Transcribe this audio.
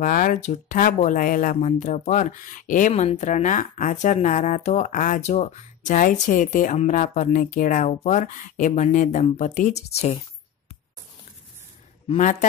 વાર જુઠ્ઠા બોલાયેલા મંત્ર પર એ મંત્રના આચરનારા તો આ જો જાય છે તે અમરા પરને કેળા ઉપર એ બંને દંપતી જ છે. માતા.